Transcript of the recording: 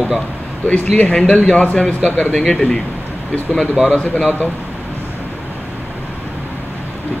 होगा, तो इसलिए हैंडल यहाँ से हम इसका कर देंगे डिलीट। इसको मैं दोबारा से बनाता हूँ, ठीक।